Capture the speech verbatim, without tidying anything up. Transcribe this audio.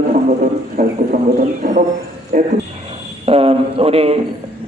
সংগঠন, সাহিত্য সংগঠন সব এক। উনি।